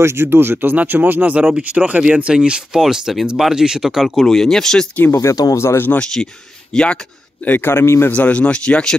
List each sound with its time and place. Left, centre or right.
0.0 s speech: right; by 4.8 s centre
5.1 s speech: left
5.6 s a man's voice: left
5.9 s speech: centre
7.4 s a man's voice: left
7.8 s a man's voice: left
8.1 s speech: left